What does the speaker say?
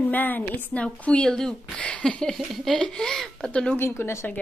Man is now Kuya Luke. Patulugin ko na siya, guys.